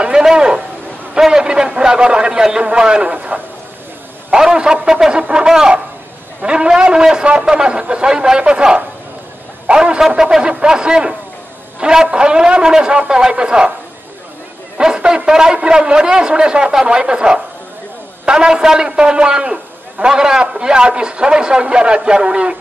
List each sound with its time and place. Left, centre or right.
0.0 s a sound: centre
1.1 s a man's voice: centre
14.8 s a man's voice: centre